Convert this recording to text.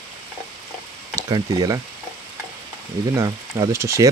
ಕಾಣ್ತಿದೆಯಲ್ಲ, ಇದನ್ನು ಆದಷ್ಟು ಶೇರ್.